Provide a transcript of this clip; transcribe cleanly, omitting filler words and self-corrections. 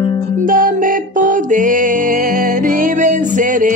Dame poder y venceré.